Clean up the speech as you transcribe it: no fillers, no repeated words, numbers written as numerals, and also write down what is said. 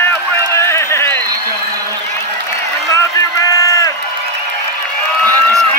Willie! We love you, man!